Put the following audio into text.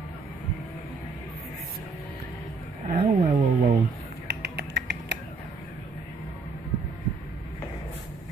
Au, au, au, au.